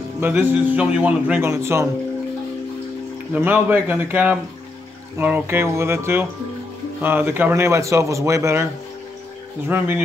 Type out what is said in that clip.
But this is something you want to drink on its own. The Malbec and the Cab are okay with it too. The Cabernet by itself was way better. This Rembinha